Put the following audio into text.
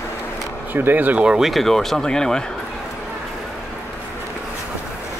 A few days ago or a week ago or something anyway.